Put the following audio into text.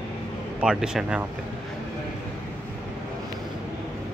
Partition है यहाँ पे।